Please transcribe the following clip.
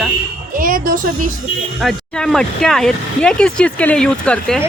ये 220 रुपये. अच्छा, मटके आहेत. ये किस चीज़ के लिए यूज़ करते हैं?